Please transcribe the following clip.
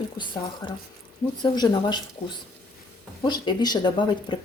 Сахара. Ну, це вже на ваш вкус. Можете більше додати.